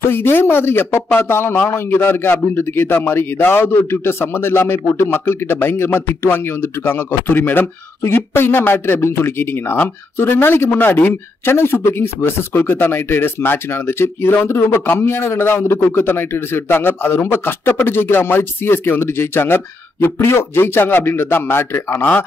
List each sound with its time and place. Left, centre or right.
0.0 s a man's voice: left